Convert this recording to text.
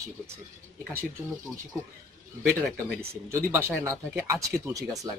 হচ্ছে, এই কাশির জন্য তুলসী খুব বেটার একটা মেডিসিন। যদি বাসায় না থাকে আজকে তুলসী গাছ লাগান।